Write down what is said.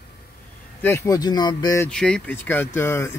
Dashboard's in not bad shape. It's got